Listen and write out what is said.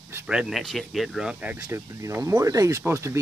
Spreading that shit, getting drunk, acting stupid. You know, Memorial Day, you're supposed to be.